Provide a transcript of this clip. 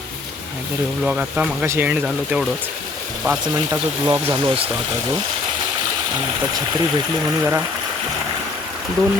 नाहीतर ब्लॉग आता मगाशी एंड झालो तेवढंच 5 मिनिटाचा ब्लॉग झालो असतो आता तो. आणि आता छत्री भेटली म्हणून जरा 2.